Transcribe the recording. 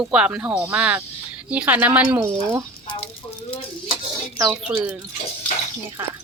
กว่ามันหอมมาก นี่ค่ะน้ำมันหมู เตาฟืน นี่ค่ะ